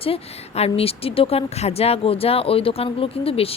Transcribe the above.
আর মিষ্টির দোকান, খাজা গোজা ওই দোকানগুলো কিন্তু বেশি।